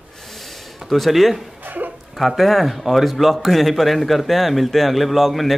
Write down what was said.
तो चलिए खाते हैं और इस ब्लॉग को यहीं पर एंड करते हैं। मिलते हैं अगले ब्लॉग में।